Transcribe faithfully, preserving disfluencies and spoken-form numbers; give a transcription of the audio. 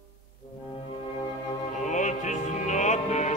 Alt is not.